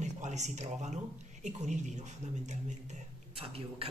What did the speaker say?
Nel quale si trovano e con il vino fondamentalmente. Fabio.